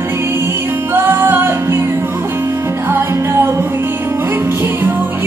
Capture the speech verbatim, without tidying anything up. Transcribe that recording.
Leave for you, and I know it would kill you.